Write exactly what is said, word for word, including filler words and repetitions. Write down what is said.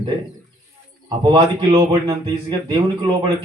అంటే అపవాదికి లోబడినంత ఈజీగా దేవునికి లోబడ.